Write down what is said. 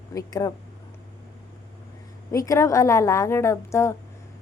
విక్రమ్. విక్రమ్ అలా లాగడంతో.